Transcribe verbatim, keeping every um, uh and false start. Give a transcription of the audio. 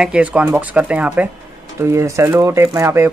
Case को unbox करते हैं यहाँ पे। तो ये सेलो टेप मैं यहाँ पे।